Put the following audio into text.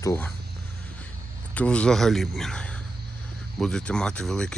То взагалі, блін, будете мати великий.